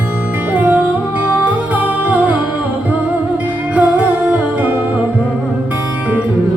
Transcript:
โอ้